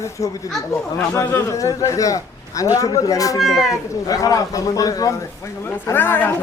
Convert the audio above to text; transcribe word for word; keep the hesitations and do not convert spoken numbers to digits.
ছবি তুলি, আমি ছবি তুলি, আমি।